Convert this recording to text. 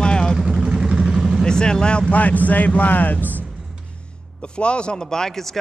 Loud. They said loud pipes save lives. The flaws on the bike, it's got